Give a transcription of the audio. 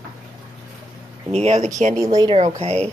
And you can have the candy later, okay?